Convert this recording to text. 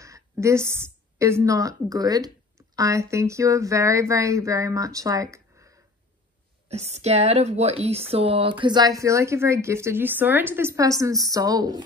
This is not good. I think you are very, very, very much like scared of what you saw, because I feel like you're very gifted. You saw into this person's soul.